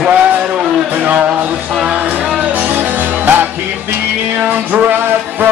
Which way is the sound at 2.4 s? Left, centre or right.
Right.